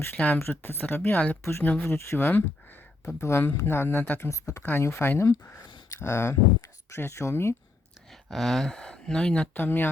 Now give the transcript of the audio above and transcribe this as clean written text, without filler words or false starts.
Myślałem, że to zrobię, ale późno wróciłem, bo byłem na takim spotkaniu fajnym z przyjaciółmi. No i natomiast.